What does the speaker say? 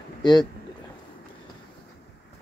It